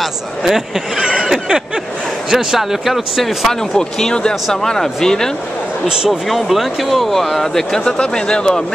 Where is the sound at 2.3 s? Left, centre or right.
Centre.